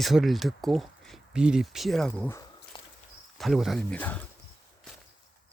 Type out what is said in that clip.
이 소리를 듣고 미리 피하라고 달고 다닙니다.